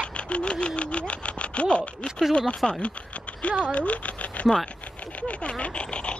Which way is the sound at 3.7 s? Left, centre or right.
Left.